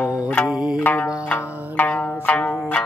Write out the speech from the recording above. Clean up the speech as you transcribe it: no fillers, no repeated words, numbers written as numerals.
り話。